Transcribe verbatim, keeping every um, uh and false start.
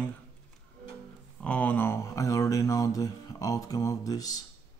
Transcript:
Oh no, I already know the outcome of this.